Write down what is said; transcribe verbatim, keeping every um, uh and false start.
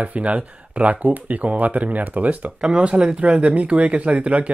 Al final Raku y cómo va a terminar todo esto. Cambiamos a la editorial de Milky Way, que es la editorial que